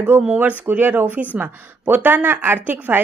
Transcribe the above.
Cargo movers courier ઓફિસમાં પોતાના આર્થિક ફાયદા.